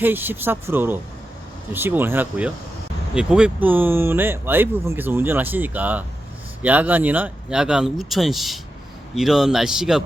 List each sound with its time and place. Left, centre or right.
0.0 s speech: centre